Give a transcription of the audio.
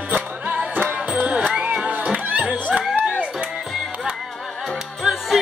Thought I'd take a ride and see this baby bride. But she